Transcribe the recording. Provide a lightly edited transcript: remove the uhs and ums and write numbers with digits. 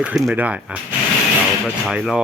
ขึ้นไม่ได้อ่ะ เราก็ใช้ล่อ